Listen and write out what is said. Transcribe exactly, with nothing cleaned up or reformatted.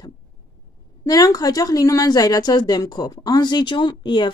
Նրանք հաճախ լինում են զայրացած դեմքով, անզիջում և։